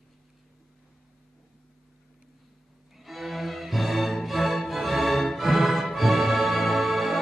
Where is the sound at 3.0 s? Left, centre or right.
Centre.